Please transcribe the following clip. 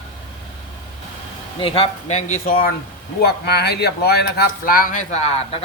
นี่ครับแมงกีซอนลวกมาให้เรียบร้อยนะครับ ล้างให้สะอาดนะ